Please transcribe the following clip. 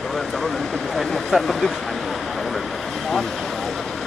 Sir కొద్ది.